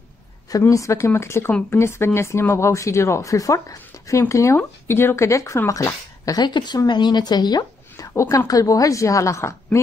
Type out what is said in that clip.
فبالنسبه كما قلت لكم، بالنسبة للناس اللي ما بغاوش يديروا في الفرن، فيمكن لهم يديروا كذلك في المقله، غير كتشمع لينا حتى هي وكنقلبوها الجهة الأخرى.